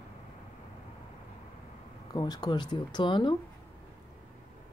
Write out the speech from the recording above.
Com as cores de outono.